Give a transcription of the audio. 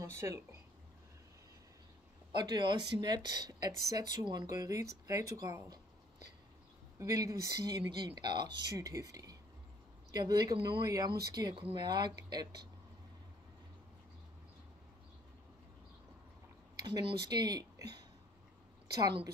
Mig selv. Og det er også i nat, at Saturn går i retrograd, hvilket vil sige, at energien er sygt heftig. Jeg ved ikke, om nogen af jer måske har kunnet mærke, at man måske tager nogle.